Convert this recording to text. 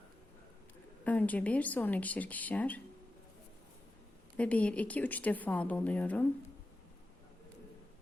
Önce bir, sonra ikişer ikişer ve 1, 2, 3 defa doluyorum.